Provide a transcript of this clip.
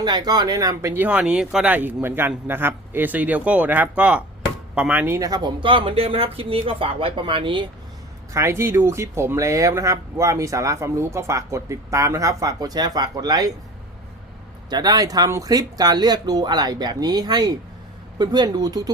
ใดก็แนะนำเป็นยี่ห้อนี้ก็ได้อีกเหมือนกันนะครับ AC Delco นะครับก็ประมาณนี้นะครับผมก็เหมือนเดิมนะครับ คลิปนี้ก็ฝากไว้ประมาณนี้ ใครที่ดูคลิปผมแล้วนะครับ ว่ามีสาระความรู้ก็ฝากกดติดตามนะครับ ฝากกดแชร์ฝากกดไลค์ จะได้ทำคลิปการเลือกดูอะไหล่แบบนี้ให้ เพื่อนๆดูทุกๆ